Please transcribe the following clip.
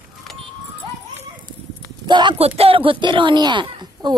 கொத்திரும் கொத்திரும் நீ.